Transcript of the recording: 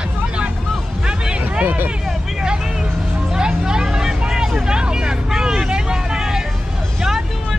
Y'all doing